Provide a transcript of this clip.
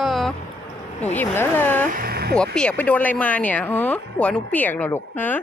หนูอิ่มแล้วเหรอหัวเปียกไปโดนอะไรมาเนี่ยหัวหนูเปียกเหรอลูกฮะ?